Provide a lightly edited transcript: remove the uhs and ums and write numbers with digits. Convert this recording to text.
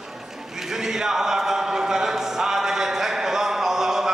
Bütün ilahlardan kurtarıp sadece tek olan Allahu.